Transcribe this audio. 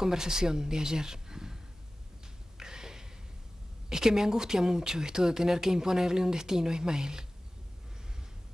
Conversación de ayer. Es que me angustia mucho esto de tener que imponerle un destino a Ismael.